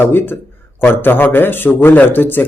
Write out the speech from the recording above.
করতে হবে। সুগুল অর্থ হচ্ছে।